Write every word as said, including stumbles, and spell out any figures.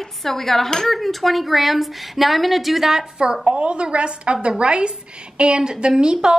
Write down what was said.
So we got a hundred and twenty grams. Now I'm gonna do that for all the rest of the rice and the meatball.